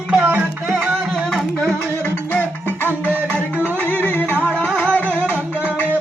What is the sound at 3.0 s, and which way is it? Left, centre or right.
Music, right.